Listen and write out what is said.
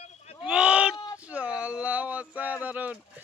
মাশাআল্লাহ, অসাধারণ।